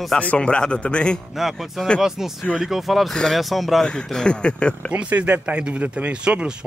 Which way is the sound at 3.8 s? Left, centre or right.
Centre.